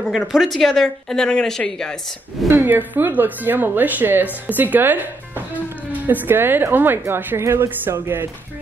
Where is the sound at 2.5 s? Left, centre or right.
Right.